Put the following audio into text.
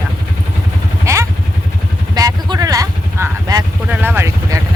Back കൂടെയുള്ള, back കൂടെയുള്ള വഴി കൂടിയാട്ടോ.